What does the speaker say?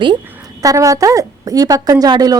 తర్వాత ఈ పక్కన జాడీలో.